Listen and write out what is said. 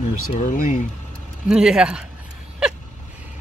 Nurse Arlene. Yeah.